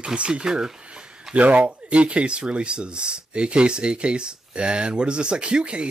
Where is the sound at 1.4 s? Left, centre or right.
Right.